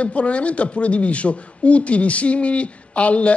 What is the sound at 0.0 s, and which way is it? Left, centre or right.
A man's voice, left.